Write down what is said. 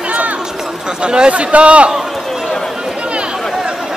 준아, 할 수 있다!